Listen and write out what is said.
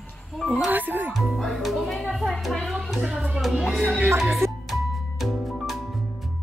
わあ、すごい。ごめんなさい、帰ろうとしてたところ申し訳ない。